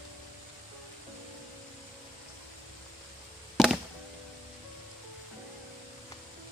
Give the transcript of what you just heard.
(no speech)